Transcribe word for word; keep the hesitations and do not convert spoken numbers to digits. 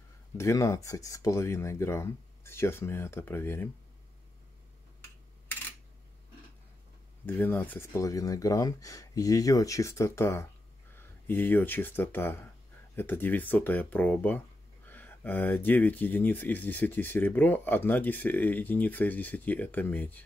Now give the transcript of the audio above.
двенадцать с половиной грамм. Сейчас мы это проверим. двенадцать с половиной грамм. Ее чистота, ее чистота, это девятисотая проба. девять единиц из десяти серебро, одна единица из десяти это медь.